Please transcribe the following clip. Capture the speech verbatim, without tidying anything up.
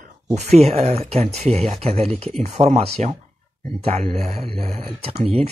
وفيه كانت فيه كذلك une formation نتاع التقنيين.